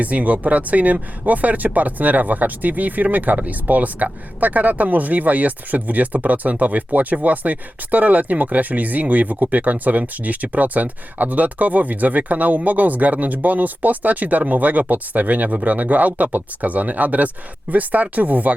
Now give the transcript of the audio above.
Leasingu operacyjnym w ofercie partnera Wahacz TV firmy Carlisle Polska. Taka rata możliwa jest przy 20% wpłacie własnej, czteroletnim okresie leasingu i wykupie końcowym 30%, a dodatkowo widzowie kanału mogą zgarnąć bonus w postaci darmowego podstawienia wybranego auta pod wskazany adres. Wystarczy w